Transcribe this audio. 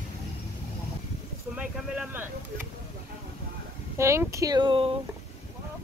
This is for my cameraman. Thank you.